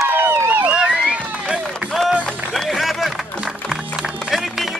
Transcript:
There you have it. Anything you